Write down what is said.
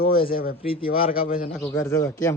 જોવે છે ભાઈ, પ્રીતિ વાર કાપે છે ને આખું ઘર જોવે કેમ.